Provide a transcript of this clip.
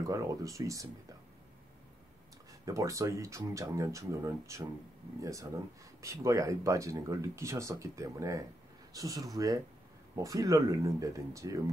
결과를 얻을 수 있습니다. 근데 벌써 이 중장년층, 노년층에서는 피부가 얇아지는 걸 느끼셨었기 때문에 수술 후에 뭐 필러를 넣는다든지.